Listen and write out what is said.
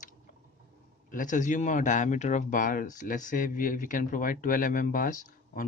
Let's assume a diameter of bars. Let's say we can provide 12 mm bars on